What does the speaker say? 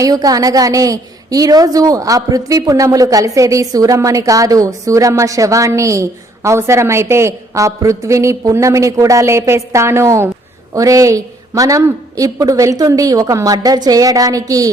మయూక అనగానే, ఈరోజు ఆ పృథ్వీ పున్నములు కలిసేది సూరమ్మని కాదు, సూరమ్మ శవాన్ని. అవసరమైతే ఆ పృథ్వీని పున్నమిని కూడా లేపేస్తాను. ఒరేయ్, మనం ఇప్పుడు వెళ్తుంది ఒక మర్డర్ చేయడానికి.